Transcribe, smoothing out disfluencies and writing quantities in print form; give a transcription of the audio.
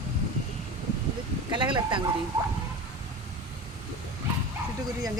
இது கலகலத்தாங்குருவி. சிட்டுக்குருவி அங்கே.